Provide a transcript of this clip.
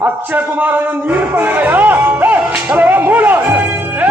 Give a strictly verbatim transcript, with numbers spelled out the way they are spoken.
ಅಕ್ಷಯ ಕುಮಾರನ ನೀನು ಕೊಂದೆಯ? ಮೂಲ.